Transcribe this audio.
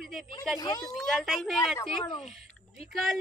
বিকাল, যেহেতু বিকাল টাইম হয়ে গেছে, বিকাল।